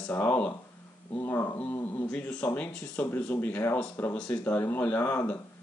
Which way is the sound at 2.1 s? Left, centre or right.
Left.